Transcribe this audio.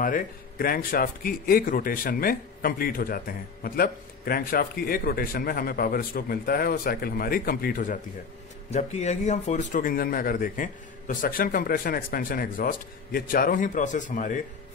हमारे क्रैंकशाफ्ट की एक रोटेशन में कंप्लीट हो जाते हैं। मतलब क्रैंकशाफ्ट की एक रोटेशन में हमें पावर स्ट्रोक मिलता है और साइकिल हमारी कंप्लीट हो जाती है। जबकि यही हम 4 स्ट्रोक इंजन में अगर देखें तो suction, compression, expansion, exhaust, ये चारों ही प्रोसेस हमारे